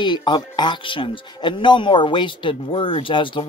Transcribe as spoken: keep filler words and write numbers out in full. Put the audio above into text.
Of actions and no more wasted words as the